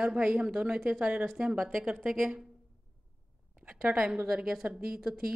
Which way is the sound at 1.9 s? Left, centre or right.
Right.